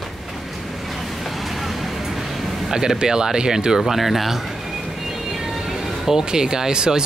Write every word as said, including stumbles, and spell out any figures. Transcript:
I gotta bail out of here and do a runner now. Okay guys, so as